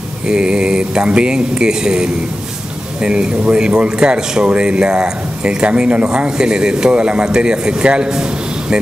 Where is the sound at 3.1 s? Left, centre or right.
Centre.